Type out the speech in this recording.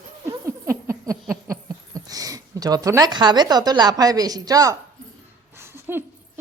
যত না খাবে তত লাফায় বেশি। চ।